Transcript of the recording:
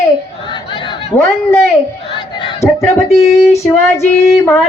Vande Chhatrapati Shivaji Maharaj.